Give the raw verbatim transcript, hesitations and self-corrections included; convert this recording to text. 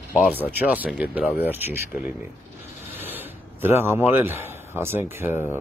Պարզ է, չէ՞, ասենք, այդ դրա վերջ ինչ կլինի։ Դրա համար էլ, ասենք,